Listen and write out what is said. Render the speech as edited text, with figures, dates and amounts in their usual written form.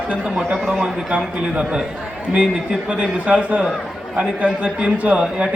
अत्यंत मोठ्या प्रमाणात काम केले जातं. मी निश्चितपणे मिसाळ सर आणि त्यांचं टीमचं या.